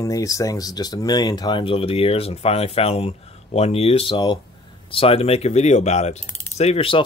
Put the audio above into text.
These things just a million times over the years and finally found one used, so decided to make a video about it. Save yourself.